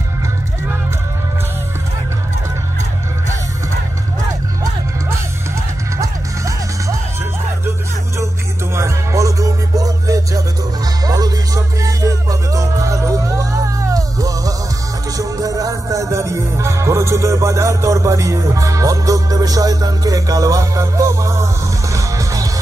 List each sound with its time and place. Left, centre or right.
5.9 s music: right
8.7 s music: right